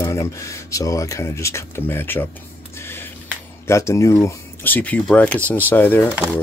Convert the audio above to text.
On them, so I kind of just kept the match up. Got the new CPU brackets inside there. I